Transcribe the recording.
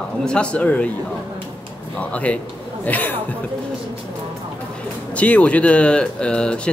我们差12而已啊。啊，OK。其实我觉得，现。